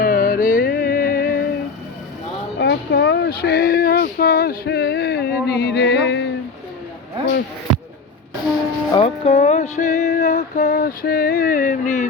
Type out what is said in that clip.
রে আকাশে আকাশে নীরে, আকাশে আকাশে।